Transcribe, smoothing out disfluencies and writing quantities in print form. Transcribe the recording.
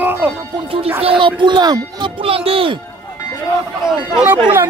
Una control this guy, una pull am. Una pull am there. Una pull am.